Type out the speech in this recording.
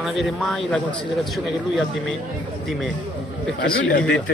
Non avere mai la considerazione che lui ha di me. Perché Ma lui le ha dette.